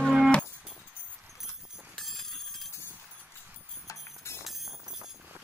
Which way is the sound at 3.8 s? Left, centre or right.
Left.